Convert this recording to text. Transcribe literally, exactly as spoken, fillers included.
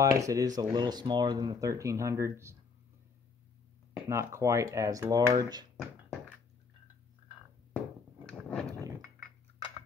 It is a little smaller than the thirteen hundreds. Not quite as large.